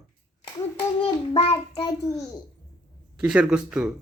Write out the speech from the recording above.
কুতনে বাদ কাটি। কিসের গোস্ত?